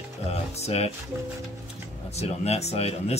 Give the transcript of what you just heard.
Set. That's it on that side. On this